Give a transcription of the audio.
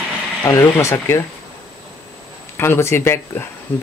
अनि रोक्न सक्यो। अनि पछि ब्याक।